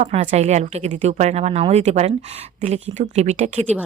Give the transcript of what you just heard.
আপনারা চাইলে আলুটাকে দিতেও পারেন, আবার নাও দিতে পারেন, দিলে কিন্তু গ্রেভিটা খেতে ভালো।